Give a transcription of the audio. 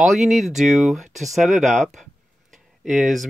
All you need to do to set it up is